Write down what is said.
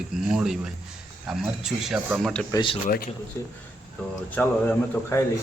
મોળી ભાઈ, આ મરચું છે આપણા માટે સ્પેશિયલ રાખેલું છે. તો ચાલો, હવે અમે તો ખાઈ લઈએ.